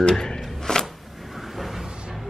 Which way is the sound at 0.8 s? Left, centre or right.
Centre.